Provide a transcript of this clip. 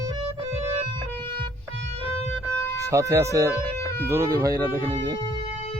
সাথে আছে দরদি ভাইরা, দেখেন যে।